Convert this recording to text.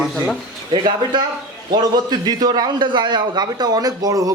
এই গাভীটা পরবর্তী দ্বিতীয় রাউন্ডে যায়, গাভীটা অনেক বড় হবে।